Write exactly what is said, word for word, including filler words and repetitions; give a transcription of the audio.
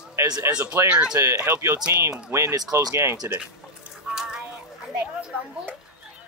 As, as a player to help your team win this close game today? I, I made a fumble.